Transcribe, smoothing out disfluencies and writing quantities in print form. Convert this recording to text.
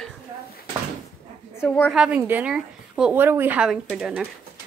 So we're having dinner. Well, what are we having for dinner?